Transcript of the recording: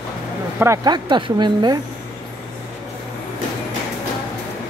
Pra cá que tá chovendo mesmo.